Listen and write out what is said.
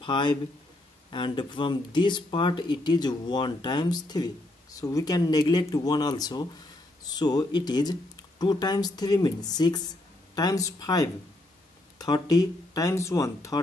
5, and from this part it is 1 times 3. So we can neglect 1 also. So it is 2 times 3 means 6 times 5 30 times 1 30.